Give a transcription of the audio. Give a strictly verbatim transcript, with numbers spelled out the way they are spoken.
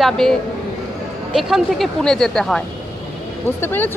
যাবে, এখান থেকে পুনে যেতে হয়, বুঝতে পেরেছো?